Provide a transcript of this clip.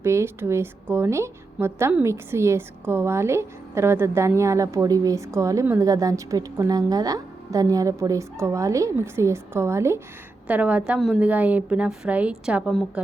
Paste వేసుకొని మొత్తం mix చేసుకోవాలి. తర్వాత ధనియాల పొడి వేసుకోవాలి. ముందుగా దంచి పెట్టుకున్నాం కదా, ధనియాల పొడి వేసుకోవాలి, మిక్స్ చేసుకోవాలి. తర్వాత ముందుగా వేపిన ఫ్రై చేప ముక్కలు.